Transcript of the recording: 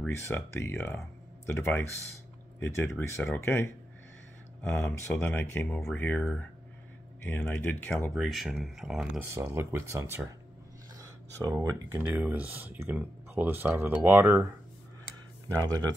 Reset the device. It did reset okay. So then I came over here and I did calibration on this liquid sensor. So what you can do is you can pull this out of the water. Now that it's